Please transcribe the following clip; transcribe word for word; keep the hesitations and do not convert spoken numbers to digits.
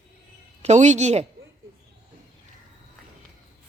કે ઉઈ ગઈ હે?